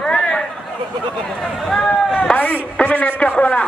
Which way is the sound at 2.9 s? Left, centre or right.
Left.